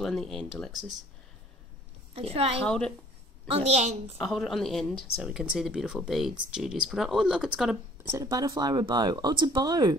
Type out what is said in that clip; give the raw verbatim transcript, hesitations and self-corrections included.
On the end, Alexis. yeah, I'm trying. Hold it. yeah. On the end. I'll hold it on the end so we can see the beautiful beads Judy's put on. Oh, look, it's got a... Is it a butterfly or a bow? Oh, it's a bow.